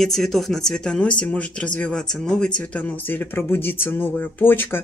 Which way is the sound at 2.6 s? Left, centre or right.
Left.